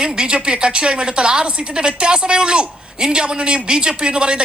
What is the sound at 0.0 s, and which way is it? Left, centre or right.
A man's voice, right.